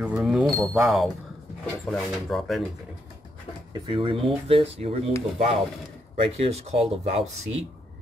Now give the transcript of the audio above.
You remove a valve, hopefully I won't drop anything. If you remove this, you remove the valve. Right here is called the valve seat.